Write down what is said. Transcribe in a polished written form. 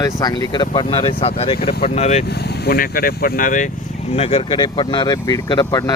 आहे, सांगलीकडे पडणार आहे, साताऱ्याकडे पडणार आहे, पुण्याकडे पडणार आहे, नगरकडे पडणार आहे, बीडकडे पडणार.